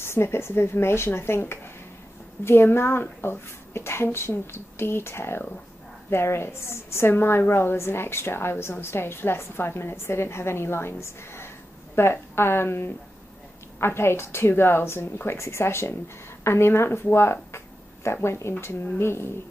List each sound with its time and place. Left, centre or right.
0.0 s a woman's voice: left